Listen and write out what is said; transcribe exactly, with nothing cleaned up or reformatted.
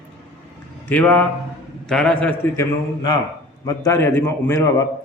તેવા ધારાશાસ્ત્રી તેમનું નામ મતદાર યાદીમાં ઉમેરવા.